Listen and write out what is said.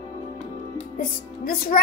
This.